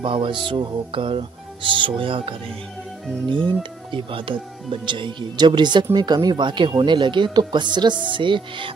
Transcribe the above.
बावज़ू होकर सोया करें, नींद इबादत बन जाएगी। जब रिज़्क़ में कमी वाक़ होने लगे तो कसरत से।